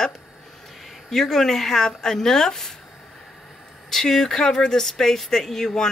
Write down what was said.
You're going to have enough to cover the space that you want.